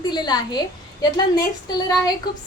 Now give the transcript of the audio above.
दिलेला आहे. यातला नेक्स्ट कलर आहे खूप.